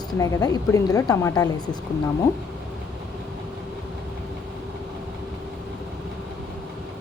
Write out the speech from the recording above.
వస్తున్నాయి కదా, ఇప్పుడు ఇందులో టమాటాలు వేసేసుకుందాము.